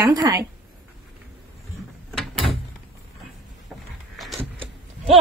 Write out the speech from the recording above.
阳台。